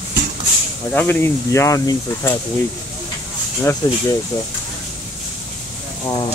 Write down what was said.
Like, I've been eating Beyond Meat for the past week, and that's pretty good. So,